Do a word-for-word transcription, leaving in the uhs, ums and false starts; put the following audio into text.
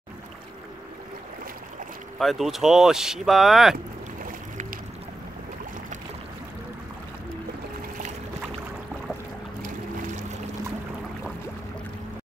아이, 놓쳐, 씨발.